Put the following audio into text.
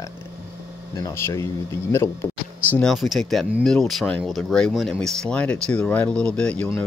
Then I'll show you the middle. So now if we take that middle triangle, the gray one, and we slide it to the right a little bit, you'll notice.